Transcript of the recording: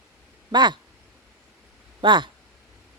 Ba. Ba.